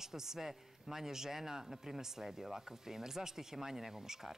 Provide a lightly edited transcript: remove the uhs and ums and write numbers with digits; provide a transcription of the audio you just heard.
Zašto sve manje žena, na primjer, sledi ovakav primer? Zašto ih je manje nego muškaraca?